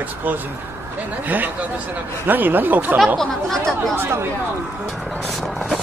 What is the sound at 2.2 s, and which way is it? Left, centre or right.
Speech, right.